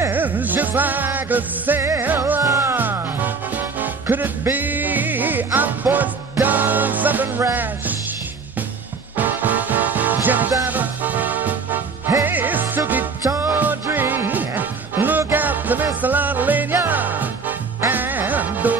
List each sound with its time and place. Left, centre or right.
0.1 s music: right
9.1 s music: right